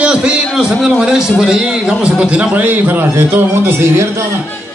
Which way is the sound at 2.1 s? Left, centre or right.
Right.